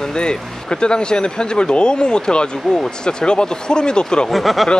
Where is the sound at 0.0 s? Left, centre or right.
Left.